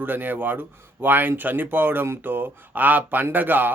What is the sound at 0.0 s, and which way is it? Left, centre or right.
Speech, right.